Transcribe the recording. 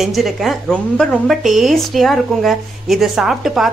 செஞ்சுருக்கேன். ரொம்ப ரொம்ப டேஸ்டியாக இருக்குங்க. இது சாப்பிட்டு.